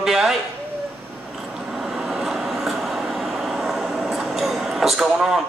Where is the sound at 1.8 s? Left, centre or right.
Centre.